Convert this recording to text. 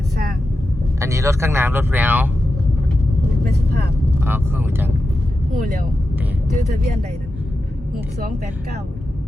สร้าง อันนี้รถข้างน้ำรถแรว รถไม่สุภาพ เอาเครื่องหัวจัก หูแล้ว เด้ จื้อทะเบียนใดนั่น6289